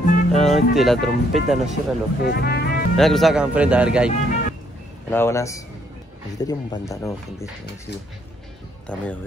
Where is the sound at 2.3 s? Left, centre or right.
Left.